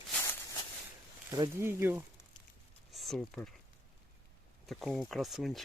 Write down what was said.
Радію. Супер. Такому красунчику.